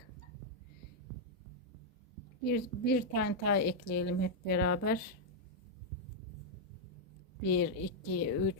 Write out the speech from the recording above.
Bir tane daha ekleyelim hep beraber. 1, 2, 3.